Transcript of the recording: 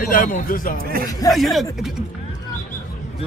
Il a montré ça.